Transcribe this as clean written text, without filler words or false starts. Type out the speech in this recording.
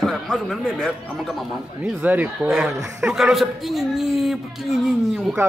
Mais ou menos meio metro, a manga mamão. Misericórdia. É. E o caroço é pequenininho, pequenininho. O